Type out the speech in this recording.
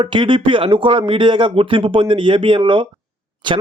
TDP అనుకూల మీడియాగా గుర్తింపు పొందిన ఏబిఎన్లో.